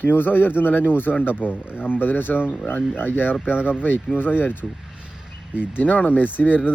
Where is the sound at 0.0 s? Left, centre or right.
Left.